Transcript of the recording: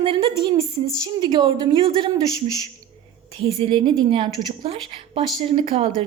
Değilmişsiniz. Şimdi gördüm, yıldırım düşmüş. Teyzelerini dinleyen çocuklar başlarını kaldırdı.